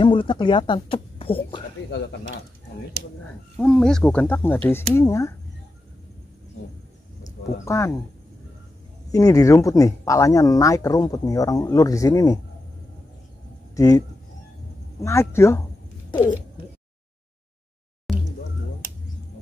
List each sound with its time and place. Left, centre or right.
0.0 s speech: centre
3.5 s speech: centre
7.6 s speech: centre
9.1 s speech: centre
13.7 s speech: centre